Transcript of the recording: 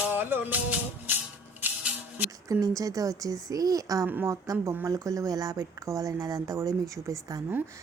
ఇక్కడ నుంచి అయితే వచ్చేసి మొత్తం బొమ్మల కొలువు ఎలా పెట్టుకోవాలనేదంతా కూడా మీకు చూపిస్తాను.